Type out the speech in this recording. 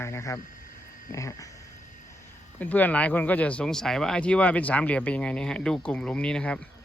นะครับ นะฮะ เพื่อนๆหลายคนก็จะสงสัยว่าไอ้ที่ว่าเป็นสามเหลี่ยมเป็นยังไงเนี่ยฮะดูกลุ่มหลุมนี้นะครับ